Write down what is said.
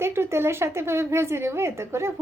একটু তেলের সাথে ভেজে নেবো, এতে করে।